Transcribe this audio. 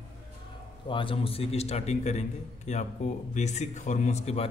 तो आज हम उसी की स्टार्टिंग करेंगे कि आपको बेसिक हार्मोन्स के बारे।